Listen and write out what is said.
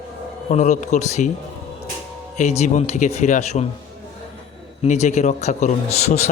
অনুরোধ করছি, এই জীবন থেকে ফিরে আসুন, নিজেকে রক্ষা করুন।